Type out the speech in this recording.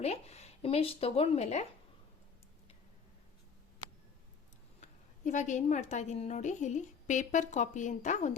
Image ತೊಗೊಂಡ್ಮೇಲೆ ಇವಾಗ ಏನು ಮಾಡ್ತಾ ಇದ್ದೀನಿ ನೋಡಿ, ಇಲ್ಲಿ ಪೇಪರ್ ಕಾಪಿ ಅಂತ ಒಂದು.